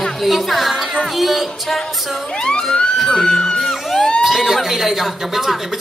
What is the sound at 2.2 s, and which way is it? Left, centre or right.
Emergency vehicle, left.